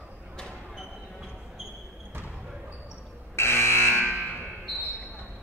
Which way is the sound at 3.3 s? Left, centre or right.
Left.